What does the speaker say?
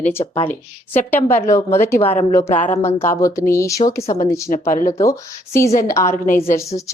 చెప్పాలి. సెప్టెంబర్లో మొదటి వారంలో ప్రారంభం కాబోతున్న ఈ షోకి సంబంధించిన పనులతో సీజన్ ఆర్గనైజర్స్.